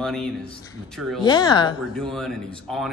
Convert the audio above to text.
Money and his materials, and what we're doing, and he's on.